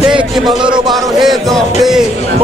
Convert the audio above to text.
Can't get my little bottle heads off big.